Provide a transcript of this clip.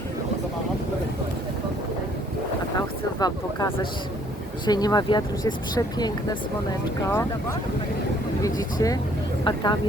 A tam chcę Wam pokazać, dzisiaj nie ma wiatru, jest przepiękne słoneczko. Widzicie? A tam